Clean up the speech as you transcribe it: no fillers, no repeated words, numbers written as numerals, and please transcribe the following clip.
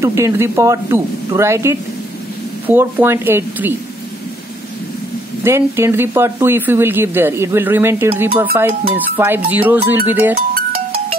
To 10 to the power 2, to write it 4.83. Then 10 to the power 2 if you will give there, it will remain 10 to the power 5, means 5 zeros will be there.